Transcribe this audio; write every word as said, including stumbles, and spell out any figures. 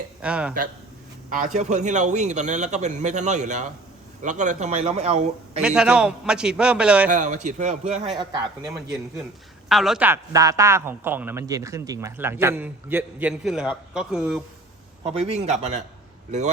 เออ แต่อ่าเชื้อเพลิงที่เราวิ่งอยู่ตอนนี้แล้วก็เป็นเมทานอลอยู่แล้ว แล้วก็เลยทำไมเราไม่เอาไอ้ เมทานอลมาฉีดเพิ่มไปเลย เออมาฉีดเพิ่มเพื่อให้อากาศตรงนี้มันเย็นขึ้น เอาแล้วจาก Data ของกล่องนะมันเย็นขึ้นจริงไหมหลังจาก เย็นเย็นเย็นขึ้นเลยครับ ก็คือพอไปวิ่งกลับมาเนี่ยหรือว่า